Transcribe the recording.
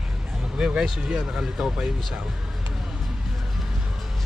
Okay guys, so yan, nakalitaw pa yung isa. Oh.